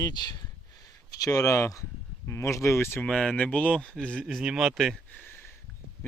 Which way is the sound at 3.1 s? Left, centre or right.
Centre.